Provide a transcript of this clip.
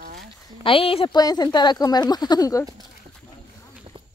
Ahí se pueden sentar a comer mangos.